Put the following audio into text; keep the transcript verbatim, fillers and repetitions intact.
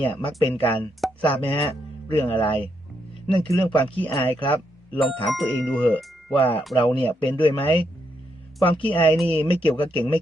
เนี่ยมักเป็นกันทราบไหมฮะ เรื่องอะไร นั่นคือเรื่องความขี้อายครับ ลองถามตัวเองดูเหอะว่าเราเนี่ยเป็นด้วยไหม ความขี้อายนี่ไม่เกี่ยวกับเก่งไม่